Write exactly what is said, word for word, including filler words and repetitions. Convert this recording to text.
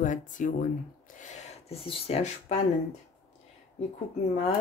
Situation. Das ist sehr spannend. Wir gucken mal.